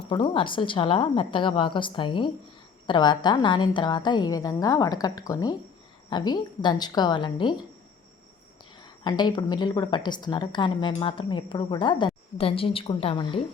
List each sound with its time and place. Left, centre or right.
0.1 s a woman's voice: centre
8.8 s a woman's voice: centre